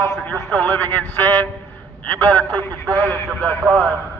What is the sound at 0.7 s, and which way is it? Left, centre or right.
Speech, left.